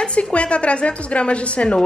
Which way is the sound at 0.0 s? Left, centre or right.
Left.